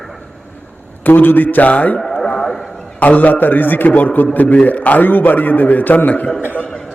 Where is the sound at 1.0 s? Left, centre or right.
Left.